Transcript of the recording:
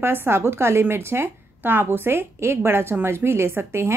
पास साबुत काली मिर्च है तो आप उसे 1 बड़ा चम्मच भी ले सकते हैं।